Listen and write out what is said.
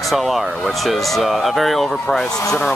XLR, which is a very overpriced General